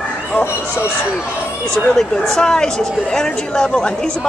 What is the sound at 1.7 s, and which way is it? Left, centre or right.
Speech, centre.